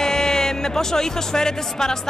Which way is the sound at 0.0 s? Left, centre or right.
Centre.